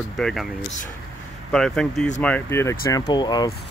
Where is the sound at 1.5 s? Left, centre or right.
Centre.